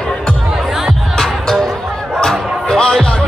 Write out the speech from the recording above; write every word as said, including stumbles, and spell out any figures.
Ireland.